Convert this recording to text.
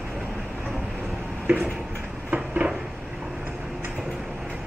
(no speech)